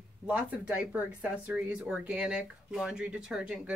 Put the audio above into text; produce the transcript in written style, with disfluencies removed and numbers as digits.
Lots of diaper accessories, organic laundry detergent, good.